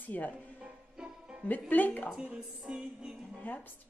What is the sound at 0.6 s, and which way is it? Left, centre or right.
Music, centre.